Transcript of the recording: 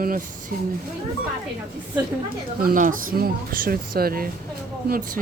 У нас ціни. У нас, ну, в Швейцарії. Ну,